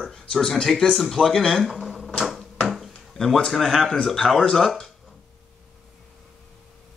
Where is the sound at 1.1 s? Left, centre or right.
Centre.